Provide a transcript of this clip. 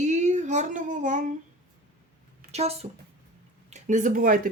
І гарного вам часу! Не забувайте.